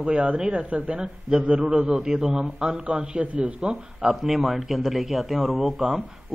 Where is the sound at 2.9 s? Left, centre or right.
Right.